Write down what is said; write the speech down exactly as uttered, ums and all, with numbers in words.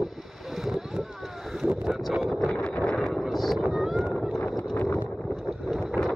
That's all the people in front of us.